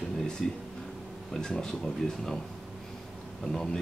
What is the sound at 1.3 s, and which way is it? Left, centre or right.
Speech, centre.